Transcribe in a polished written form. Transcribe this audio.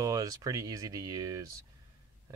Is pretty easy to use.